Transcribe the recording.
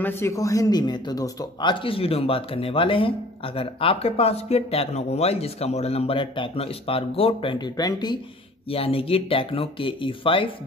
में सीखो हिंदी में। तो दोस्तों आज की इस वीडियो में बात करने वाले हैं, अगर आपके पास भी है टेक्नो मोबाइल जिसका मॉडल नंबर है टेक्नो स्पार्क गो 2020 यानी कि टेक्नो KE5।